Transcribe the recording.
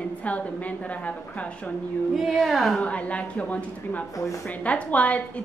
And tell the man that I have a crush on you. Yeah. You know, I like you, I want you to be my boyfriend. That's what it